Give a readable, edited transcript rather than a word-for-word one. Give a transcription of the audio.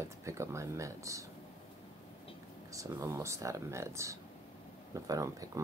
I have to pick up my meds, because I'm almost out of meds. And if I don't pick them